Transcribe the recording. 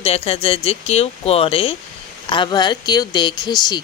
দেখা যায় যে কেউ করে, আবার কেউ দেখে শিখে।